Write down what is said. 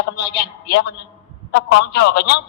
เพิ่นว่าย้านเสียเพิ่นว่าแต่ของเจ้าก็ยัง